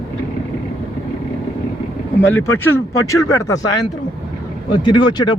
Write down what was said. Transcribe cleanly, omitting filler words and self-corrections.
మళ్ళీ పక్షులు పెడతా సాయంత్రం తిరిగి వచ్చేటప్పుడు.